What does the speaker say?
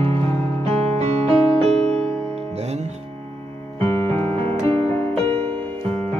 Then.